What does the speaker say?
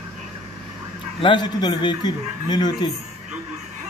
Là, c'est tout dans le véhicule, menotté.